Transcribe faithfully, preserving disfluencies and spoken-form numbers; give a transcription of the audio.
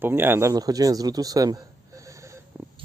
Wspomniałem, dawno chodziłem z Rutusem.